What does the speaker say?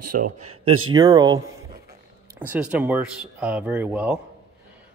So this Euro system works very well.